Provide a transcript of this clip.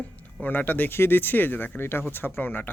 ওড়নাটা দেখিয়ে দিচ্ছি। এই যে দেখেন, এটা হচ্ছে আপনার ওড়নাটা।